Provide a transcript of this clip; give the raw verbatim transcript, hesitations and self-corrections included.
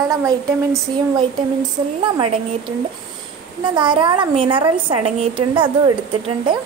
Vitamin സിയും vitamins എല്ലാം അടങ്ങിയിട്ടുണ്ട്. പിന്നെ ധാരാളം മിനറൽസ് അടങ്ങിയിട്ടുണ്ട്, അതും എടുത്തിട്ടുണ്ട്.